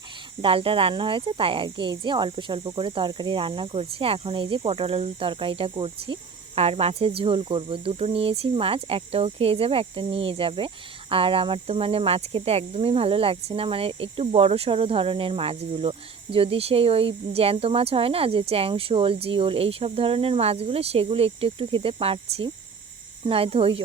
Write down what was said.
ডালটা রান্না হয়েছে, তাই আর কি এই যে অল্প স্বল্প করে তরকারি রান্না করছি। এখন এই যে পটল আলুর তরকারিটা করছি আর মাছের ঝোল করব। দুটো নিয়েছি মাছ, একটাও খেয়ে যাবে, একটা নিয়ে যাবে। আর আমার তো মানে মাছ খেতে একদমই ভালো লাগছে না, মানে একটু বড় সড়ো ধরনের মাছগুলো, যদি সেই ওই জ্যান্ত মাছ হয় না, যে চ্যাং শোল জিওল এই সব ধরনের মাছগুলো, সেগুলো একটু একটু খেতে পারছি, নয়তো ওই।